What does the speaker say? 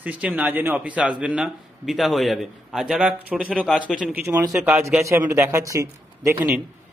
System না জেনে অফিসে আসবেন না, বৃথা হয়ে যাবে। আর যারা ছোট ছোট কাজ করছেন, কিছু মানুষের কাজ গেছে, আমি একটু দেখাচ্ছি, দেখে নিন।